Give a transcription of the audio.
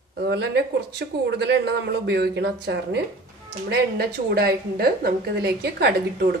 അതുപോലെ തന്നെ കുറച്ച് കൂടുതൽ എണ്ണ നമ്മൾ ഉപയോഗിക്കണം അച്ചാറിന്. നമ്മുടെ എണ്ണ ചൂടായിട്ടുണ്ട്. നമുക്കിതിലേക്ക് കടുകിട്ട് കൊടുക്കാം.